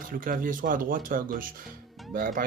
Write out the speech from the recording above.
Le clavier soit à droite, soit à gauche. Bah, par